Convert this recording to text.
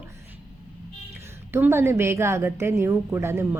ತುಂಬಾ ಬೇಗ ಆಗುತ್ತೆ, ನೀವು ಕೂಡ.